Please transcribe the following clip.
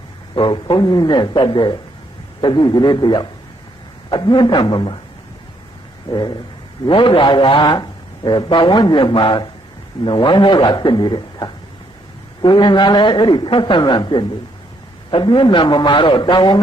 ဟိုဘုန်းကြီးနဲ့စပ်တဲ့တတိကလေးတယောက်အပြင်းထန်မမှာအဲယောဂါကပတ်ဝန်းကျင်မှာဝမ်းရောဂါဖြစ်နေတဲ့အခါကိုရင်ကလည်းအဲ့ဒီခက်ဆန်ဆန်ဖြစ်နေအပြင်းထန်မမာတော့တာဝန်။